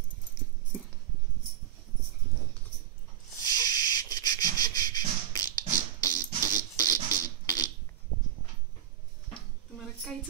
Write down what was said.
तुम्हाला काहीच.